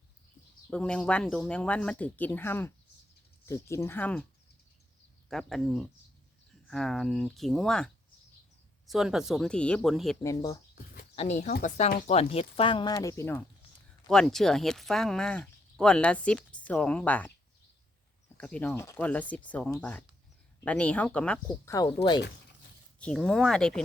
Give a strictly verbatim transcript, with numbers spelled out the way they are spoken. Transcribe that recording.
เบิ่งแมงวันดูแมงวันมันถือกินห้ำ ถือกินห้ำ กับอัน อ่านขี้งัว ส่วนผสมที่ยายบนเห็ดแม่นบ่ อันนี้เฮาก็สั่งก้อนเห็ดฟางมาเลยพี่น้อง ก้อนเชื้อเห็ดฟางมาก้อนละสิบสองบาท กับพี่น้องก้อนละสิบสองบาท บัดนี้เฮาก็มาคลุกเข้าด้วย ขี้งัวได้พี่